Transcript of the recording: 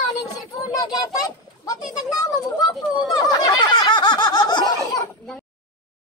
Ning cellphone na gyatay. Bati tagnaw mo gwapo mo.